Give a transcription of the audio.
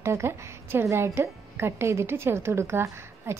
ഒക്കെ ചെറുതായിട്ട് കട്ട് ചെയ്തിട്ട് ചേർത്ത് കൊടുക്കുക.